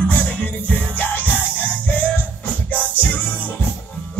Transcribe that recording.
Renegade, yeah, yeah, yeah, yeah, yeah. I got you.